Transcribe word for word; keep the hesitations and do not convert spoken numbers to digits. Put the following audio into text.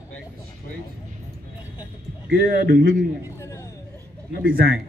Back is straight. Cái đường lưng nó bị dài.